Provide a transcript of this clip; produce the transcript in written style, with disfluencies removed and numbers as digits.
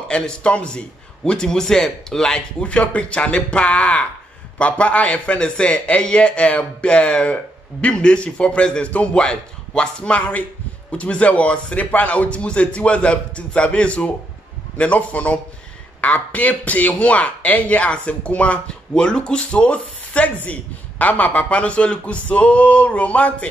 And Stormzy, wotumi sɛ like wohwɛ picture ne paa, papa a yɛfrɛ no sɛ ɛyɛ Bhim Nation for President Stonebwoy wasmare. Wotumi sɛ wɔsere paa na wotumi sɛ Tiwa Savage so ne nofo no apeepee ho a ɛnyɛ asɛm kuma. Wɔ look so sexy ama papa no so look so romantic.